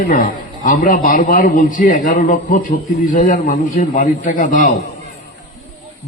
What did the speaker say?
না, আমরা বারবার বলছি 11,36,000 মানুষের বাড়ির টাকা দাও।